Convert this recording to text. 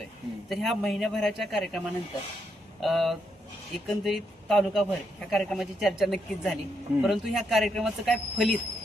तर ह्या महिन्याभराच्या कार्यक्रमानंतर एकंदरीत तालुकाभर ह्या कार्यक्रमाची चर्चा नक्कीच झाली, परंतु ह्या कार्यक्रमाचं काय फलित?